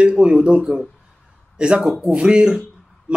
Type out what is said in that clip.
Oyo donc eza kocouvrir.